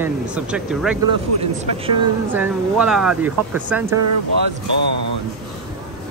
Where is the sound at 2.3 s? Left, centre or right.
Centre.